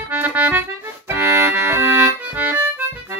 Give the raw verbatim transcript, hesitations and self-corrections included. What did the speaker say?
(no speech)